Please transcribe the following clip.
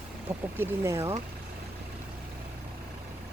벚꽃길이네요.